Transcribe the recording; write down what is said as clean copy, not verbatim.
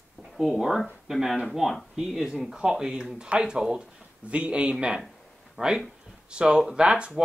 Or the man of one. He is entitled the Amen, right? So that's